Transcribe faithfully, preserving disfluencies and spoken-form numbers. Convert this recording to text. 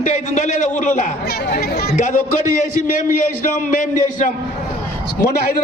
అవుతుందా లేదా ఊర్లో? అదొక్కటి చేసి మేము చేసినాం, మేము చేసినాం. మొన్న హైదరాబాద్.